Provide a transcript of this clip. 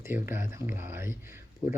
เทวดาทั้งหลาย ผู้ไ